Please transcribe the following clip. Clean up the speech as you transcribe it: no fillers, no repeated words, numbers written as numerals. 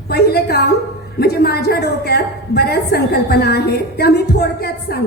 पहिले काम म्हणजे माझ्या डोक्यात बऱ्याच संकल्पना आहेत, त्या मी थोडक्यात सांगते.